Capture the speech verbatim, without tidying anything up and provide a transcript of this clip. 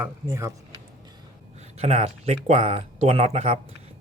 นี่ครับ ขนาดเล็กกว่าตัวน็อตนะครับ